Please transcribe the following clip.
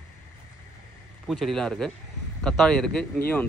பூச்செடிலாம் இருக்குது, கத்தாழை இருக்குது. இங்கேயும் வந்து.